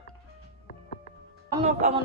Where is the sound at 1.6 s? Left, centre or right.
Right.